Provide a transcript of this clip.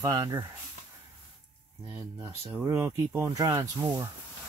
Finder. And so we're going to keep on trying some more.